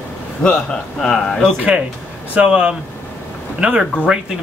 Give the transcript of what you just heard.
Okay, so another great thing